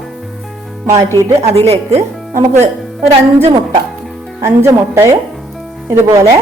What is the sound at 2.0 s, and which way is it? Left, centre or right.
Speech, right.